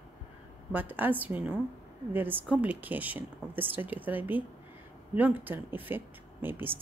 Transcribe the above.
But as you know, there is complication of this radiotherapy, long-term effect may be.